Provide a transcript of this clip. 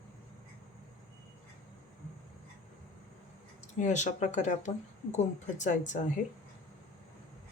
हे अशा प्रकारे आपण गुंफत जायचं आहे.